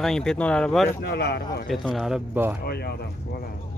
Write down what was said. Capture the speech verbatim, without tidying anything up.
Qanaqangi пятно lari bor? Пятно lari bor. Пятно lari bor. Oyoqdan bo'ladi.